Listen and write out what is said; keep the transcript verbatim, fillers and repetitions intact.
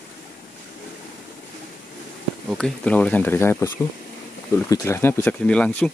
Oke, itulah ulasan dari saya bosku. Untuk lebih jelasnya bisa kesini langsung.